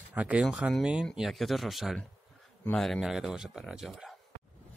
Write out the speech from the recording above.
Aquí hay un jazmín y aquí otro rosal. Madre mía, lo que tengo que separar yo ahora.